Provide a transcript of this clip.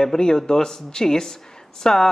Hebreo 2:10 sa.